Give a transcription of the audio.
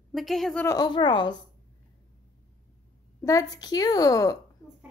Look at his little overalls. That's cute.